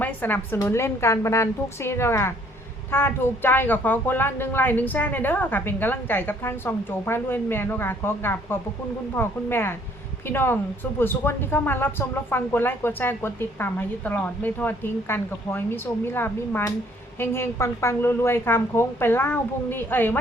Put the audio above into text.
ไม่สนับสนุนเล่นการพนันทุกซีแล้วค่ะ ถ้าถูกใจก็ขอคนละหนึ่งไลค์หนึ่งแชร์ในเด้อค่ะ เป็นกำลังใจกับทางช่องโจพารวยแม่เนาะค่ะขอกราบขอบพระคุณคุณพ่อคุณแม่ พี่น้องสุผู้สุคนที่เข้ามารับชมรับฟังกดไลค์กดแชร์กดติดตามให้อยู่ตลอดไม่ทอดทิ้งกันก็ขอให้มีโชคมีลาภมีมันเฮงเฮงปังปังรวยๆคำโค้งไปเล่าพรุ่งนี้เอ้ย